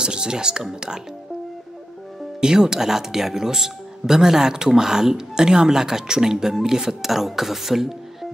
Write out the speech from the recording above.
በዝርዝር ያስቀምጣል። ይኸው ጠላት ዲያብሎስ በመላእክቱ መሃል እኔ አምላካችሁ ነኝ በሚል የፈጠረው ክፍፍል።